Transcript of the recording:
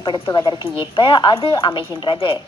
படுத்துவதற்கு ஏற்ப அது அமைகின்றது.